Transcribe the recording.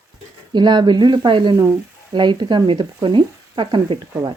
ఇలా వెల్లుల్లిపాయలను లైట్గా మెదుపుకొని పక్కన పెట్టుకోవాలి.